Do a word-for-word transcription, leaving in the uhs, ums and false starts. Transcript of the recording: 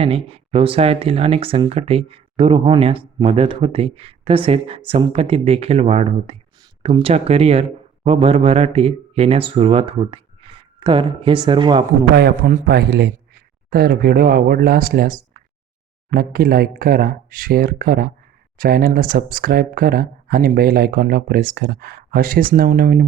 व्यवसायातील अनेक संकटे दूर होण्यास मदत होते, तसेच संपत्तीत देखील वाढ होते. तुमच्या करिअर व भरभराटी येण्यास सुरुवात होते. तर हे सर्व आपण उपाय आपण पाहिले. तर व्हिडिओ आवडला असल्यास नक्की लाईक करा, शेअर करा, चॅनलला सबस्क्राईब करा आणि बेल आयकॉनला प्रेस करा. असेच नवनवीन.